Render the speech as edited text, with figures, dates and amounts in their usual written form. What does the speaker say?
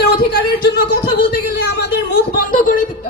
অধিকারের জন্য কথা বলতে গেলে আমাদের মুখ বন্ধ করে।